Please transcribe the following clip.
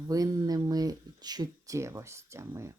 Винними чуттєвостями.